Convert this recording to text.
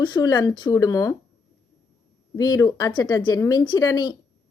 కూషులను చూడుము, వీరు అచట జన్మించిరని.